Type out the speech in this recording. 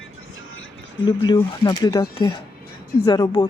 Люблю наблюдати за роботою.